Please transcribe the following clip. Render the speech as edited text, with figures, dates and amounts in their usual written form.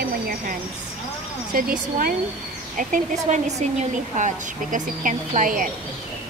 On your hands. So this one, I think this one is newly hatched because it can't fly yet.